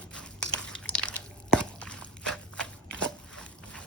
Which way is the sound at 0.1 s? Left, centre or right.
Centre.